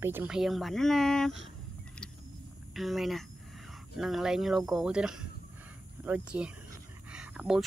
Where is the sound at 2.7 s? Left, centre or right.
Centre.